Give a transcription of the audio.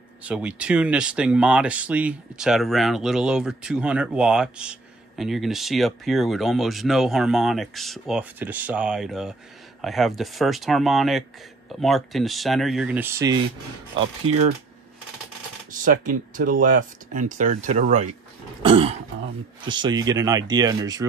So we tune this thing modestly. It's at around a little over 200 watts. And you're going to see up here with almost no harmonics off to the side. I have the first harmonic marked in the center. You're going to see up here, second to the left, and third to the right. Just so you get an idea. And there's